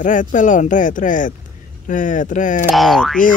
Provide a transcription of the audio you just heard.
Red balon, red, red, red, red.